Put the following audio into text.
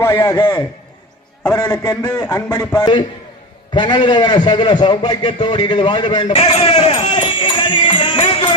அவர்களுக்கென்று அன்பளிப்பாக கனகதன சகல சௌபாக்கியத்தோடு இருந்து வாழ வேண்டும்.